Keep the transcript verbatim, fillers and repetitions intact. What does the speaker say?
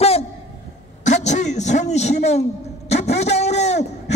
꼭 같이 손심원 투표장으로.